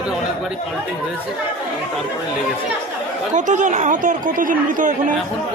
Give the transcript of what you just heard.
অনেকবারই পাল্টি হয়েছে এবং তারপরে লেগেছে। কতজন আহত আর কতজন মৃত এখনো? এখন।